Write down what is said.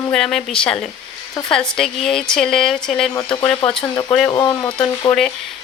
গ্রামে বিশালে। তো ফার্স্টে গিয়েই ছেলের মতো করে পছন্দ করে ওর মতন করে।